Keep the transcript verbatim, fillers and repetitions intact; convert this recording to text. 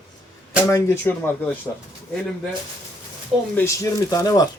Hemen geçiyorum arkadaşlar. Elimde on beş yirmi tane var.